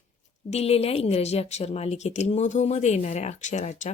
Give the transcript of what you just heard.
दिलेल्या इंग्रजी अक्षरमालिकेतील मधोमध येणाऱ्या अक्षराच्या.